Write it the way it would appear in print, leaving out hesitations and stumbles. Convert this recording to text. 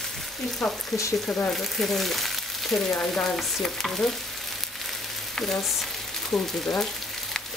Bir tatlı kaşığı kadar da tereyağı ilavesi yapıyorum. Biraz pul biber.